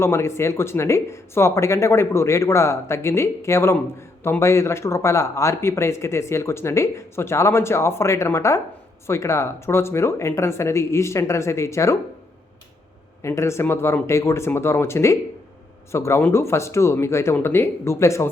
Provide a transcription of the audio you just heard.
మనకి సేల్కి వచ్చిందండి. సో అప్పటికంటే కూడా ఇప్పుడు రేటు కూడా తగ్గింది. కేవలం 95 లక్షల రూపాయల ఆర్పీ ప్రైస్కి అయితే సేల్కి వచ్చిందండి. సో చాలా మంచి ఆఫర్ రేట్ అనమాట. సో ఇక్కడ చూడవచ్చు మీరు, ఎంట్రన్స్ అనేది ఈస్ట్ ఎంట్రన్స్ అయితే ఇచ్చారు. ఎంట్రన్స్ సింహద్వారం టేకువుడ్ సింహద్వారం వచ్చింది. So ground first మీకు అయితే ఉంటుంది, డూప్లెక్స్ హౌస్.